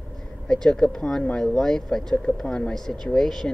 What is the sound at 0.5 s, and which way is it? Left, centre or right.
Speech, centre.